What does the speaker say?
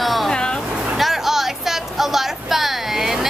No. Not at all, except a lot of fun.